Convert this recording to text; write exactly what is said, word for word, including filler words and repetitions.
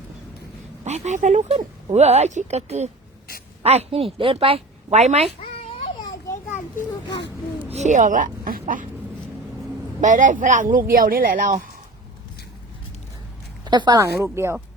ไปไปไปลุกขึ้นเว้ยชิกะกือ ไปนี่เดินไป ไหวไหม ชี้ออกแล้วอ่ะไป ไปได้ฝรั่งลูกเดียวนี่แหละเรา ได้ฝรั่งลูกเดียว